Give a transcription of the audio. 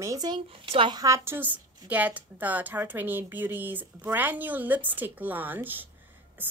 Amazing. So I had to get the Tower 28 Beauty's brand new lipstick launch.